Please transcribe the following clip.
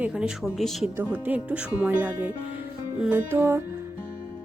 এখানে সবজি সিদ্ধ হতে একটু সময় লাগে। তো।